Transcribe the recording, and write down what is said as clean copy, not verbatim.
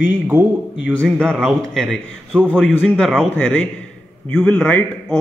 We go using the Routh array. So for using the Routh array, you will write